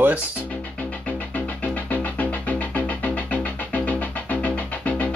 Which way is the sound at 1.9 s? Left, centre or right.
Left.